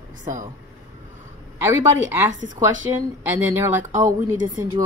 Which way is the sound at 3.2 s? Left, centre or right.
Centre.